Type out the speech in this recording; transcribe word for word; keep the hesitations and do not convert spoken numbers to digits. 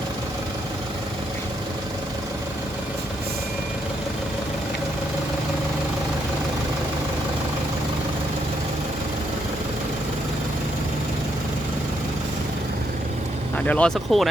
อ่ะเดี๋ยวรอสักครู่นะ